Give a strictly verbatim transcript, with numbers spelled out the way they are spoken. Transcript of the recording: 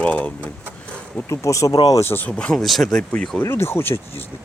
Блін. От тупо собралися, собралися та й поїхали. Люди хочуть їздити.